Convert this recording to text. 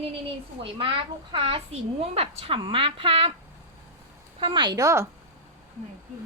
นี่นี่สวยมากลูกค้าสีม่วงแบบฉ่ำมากผ้าไหมเด้อ ไหนจริง